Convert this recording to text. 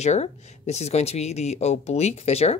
This is going to be the oblique fissure.